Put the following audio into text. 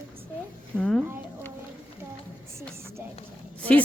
আর ওর একটা সিস্টার চাই।